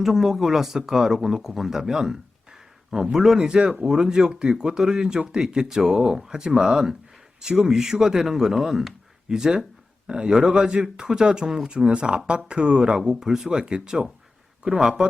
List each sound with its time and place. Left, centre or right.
0.0 s speech: centre